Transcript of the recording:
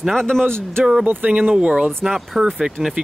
Not the most durable thing in the world. It's not perfect, and if you